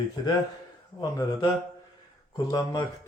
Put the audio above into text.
Ki de onlara da kullanmak.